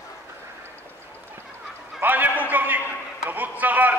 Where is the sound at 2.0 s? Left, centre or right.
Right.